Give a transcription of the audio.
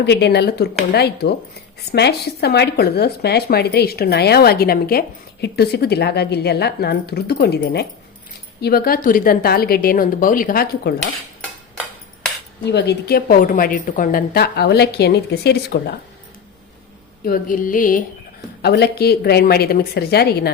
ಆಲೂಗೆಡ್ಡೆನೆಲ್ಲ ತುರ್ಕೊಂಡಾಯಿತು. Smash ಸಹ ಮಾಡಿಕೊಳ್ಳೋದು. Smash ಮಾಡಿದರೆ ಇಷ್ಟು ನಯವಾಗಿ ನಮಗೆ ಹಿಟ್ಟು ಸಿಗುವುದಿಲ್ಲ. ಹಾಗಾಗಿ ಇಲ್ಲೆಲ್ಲ ನಾನು ತುರಿದುಕೊಂಡಿದ್ದೇನೆ. ಇವಾಗ ತುರಿದಂಥ ಆಲೂಗೆಡ್ಡೆಯನ್ನು ಒಂದು ಬೌಲಿಗೆ ಹಾಕಿಕೊಳ್ಳ. ಇವಾಗ ಇದಕ್ಕೆ ಪೌಡ್ರ್ ಮಾಡಿ ಇಟ್ಟುಕೊಂಡಂಥ ಅವಲಕ್ಕಿಯನ್ನು ಇದಕ್ಕೆ ಸೇರಿಸಿಕೊಳ್ಳ. ಇವಾಗ ಇಲ್ಲಿ ಅವಲಕ್ಕಿ ಗ್ರೈಂಡ್ ಮಾಡಿದ ಮಿಕ್ಸರ್ ಜಾರಿಗೆ ನಾನು.